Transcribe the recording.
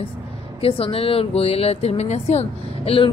Que son el orgullo y la determinación. El